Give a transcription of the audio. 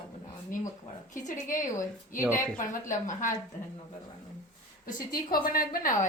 બનાવવાનો, નિમક વાળો. ખીચડી કેવી હોય એ ટાઈપ, પણ મતલબમાં હાથ ધારનો કરવાનો. પછી તીખો બનાવે તો બનાવાય.